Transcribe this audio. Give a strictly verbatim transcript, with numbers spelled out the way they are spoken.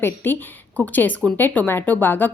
పెట్టి కుక్ చేసుకుంటే టొమాటో బాగా.